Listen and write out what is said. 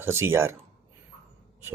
Sa CR. So,